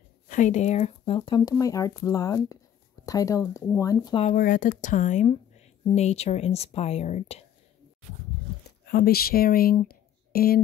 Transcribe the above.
Hi there, welcome to my art vlog titled One Flower at a Time, Nature Inspired. I'll be sharing in